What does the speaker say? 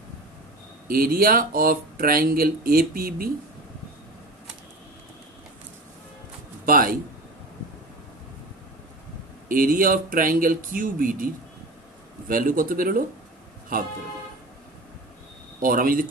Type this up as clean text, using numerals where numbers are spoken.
Area of triangle APB by area of triangle QBD value কত বেরোলো? Half বেরোলো। আর আমি যদি